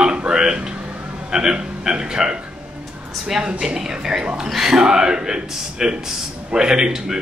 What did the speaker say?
Bread and a Coke. So we haven't been here very long. No, we're heading to